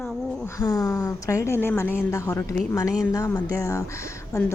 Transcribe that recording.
ನಾವು ಫ್ರೈಡೇನೆ ಮನೆಯಿಂದ ಹೊರಟ್ವಿ. ಮನೆಯಿಂದ ಮಧ್ಯ ಒಂದು.